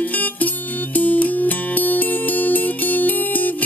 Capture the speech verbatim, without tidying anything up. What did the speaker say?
(no speech)